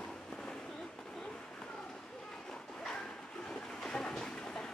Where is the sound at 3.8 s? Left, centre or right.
Centre.